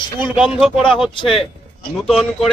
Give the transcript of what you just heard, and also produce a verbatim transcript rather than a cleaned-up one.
School বন্ধ করা হচ্ছে, নূতন করে।